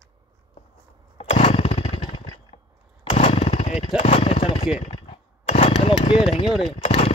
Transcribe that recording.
Esta lo quiere. Esta lo quiere, señores.